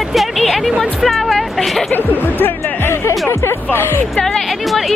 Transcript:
Don't eat anyone's flower. Don't let anyone. Fuck. Don't let anyone eat.